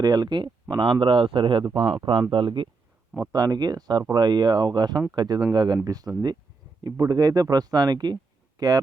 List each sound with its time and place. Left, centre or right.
0.0 s speech: right
3.2 s speech: right